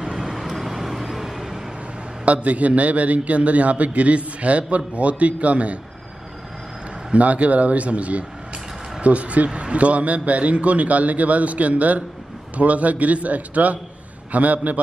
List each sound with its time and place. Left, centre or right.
0.2 s vehicle: centre
2.2 s a man's voice: right
7.2 s a man's voice: right